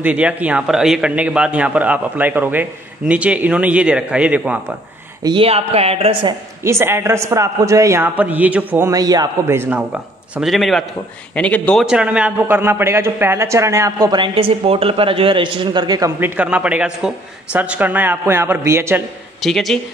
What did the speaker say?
दे दिया कि यहाँ पर ये करने के बाद यहाँ पर आप अप्लाई करोगे। नीचे इन्होंने ये दे रखा है, ये देखो यहाँ पर ये आपका एड्रेस है, इस एड्रेस पर आपको जो है यहाँ पर ये जो फॉर्म है ये आपको भेजना होगा। समझ रहे मेरी बात को? यानी कि दो चरण में आपको करना पड़ेगा। जो पहला चरण है आपको अप्रेंटिसशिप पोर्टल पर जो है रजिस्ट्रेशन करके कंप्लीट करना पड़ेगा। इसको सर्च करना है आपको यहाँ पर BHEL, ठीक है जी।